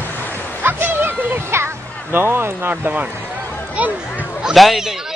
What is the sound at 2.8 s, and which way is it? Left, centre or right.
Speech, right.